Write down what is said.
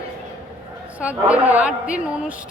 7 দিন 8 দিন অনুষ্ঠান।